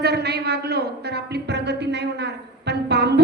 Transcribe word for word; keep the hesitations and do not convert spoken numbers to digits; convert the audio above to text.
जर नाही वागलो तर आपली प्रगती नाही होणार. पण बांबू.